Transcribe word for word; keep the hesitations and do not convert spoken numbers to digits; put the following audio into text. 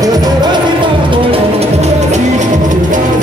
Meus heróis e barracões,